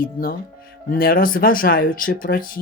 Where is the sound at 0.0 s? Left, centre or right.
Left.